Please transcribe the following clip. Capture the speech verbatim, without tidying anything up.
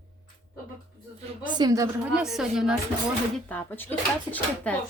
То би зробив. Всім доброго дня! Сьогодні в нас на огляді тапочки. Тапочки.